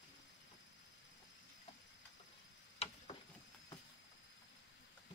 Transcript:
(no speech)